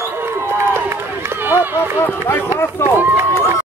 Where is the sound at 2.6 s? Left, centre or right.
Left.